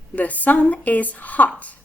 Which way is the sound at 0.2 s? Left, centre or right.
Left.